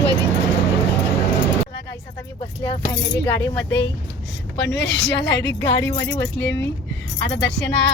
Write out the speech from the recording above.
गाईस, आता मी बसले फायनली गाडीमध्ये. पनवेलच्या लाईट गाडीमध्ये बसले मी आता. दर्शना.